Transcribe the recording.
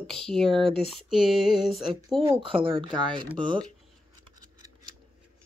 Here, this is a full colored guidebook.